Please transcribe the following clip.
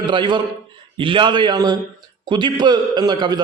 Driver ഇല്ലാതെയാണ് കുതിപ്പ് എന്ന കവിത.